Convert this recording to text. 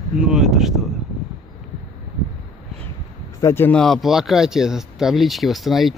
Ну это что? Кстати, на плакате таблички «Восстановить